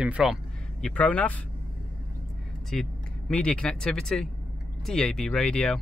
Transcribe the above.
From your ProNav to your media connectivity, DAB radio,